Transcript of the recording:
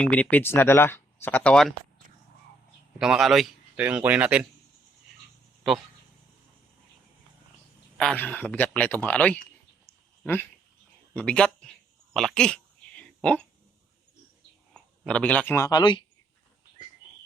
Benefits na dala sa katawan. Ito mga kaloy, ito yung kunin natin. Ito. Ah, mabigat pala ito mga kaloy. Mabigat. Malaki. Oh. Grabe laki mga kaloy.